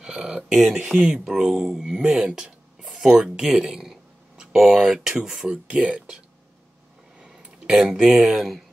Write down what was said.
in Hebrew meant forgetting or to forget. And then